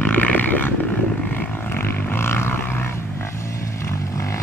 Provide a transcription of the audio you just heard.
(no speech)